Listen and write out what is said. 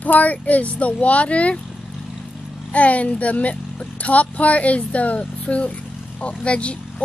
Part is the water, and the top part is the fruit, veggie.